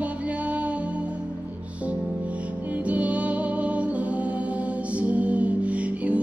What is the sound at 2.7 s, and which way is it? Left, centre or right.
Music, centre.